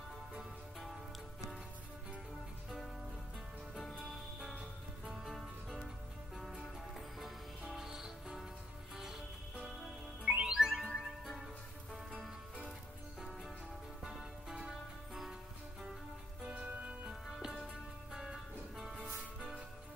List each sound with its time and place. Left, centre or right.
0.4 s music: centre
3.7 s music: centre
10.2 s music: right
10.5 s music: centre
13.2 s music: centre
14.0 s music: centre
16.5 s music: right
17.0 s music: centre